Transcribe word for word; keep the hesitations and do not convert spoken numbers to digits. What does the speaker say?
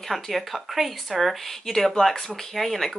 Can't do a cut crease, or you do a black smoky eye and it